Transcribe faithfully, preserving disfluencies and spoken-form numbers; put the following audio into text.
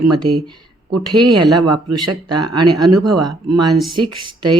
मध्ये कुठेही ह्याला वापरू शकता आणि अनुभवा मानसिक स्थैर्य.